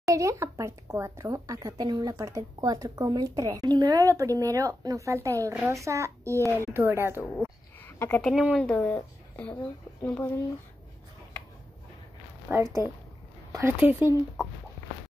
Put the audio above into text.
Sería la parte 4. Acá tenemos la parte 4,3. Primero lo primero, nos falta el rosa y el dorado. Acá tenemos el dorado. No podemos. Parte 5.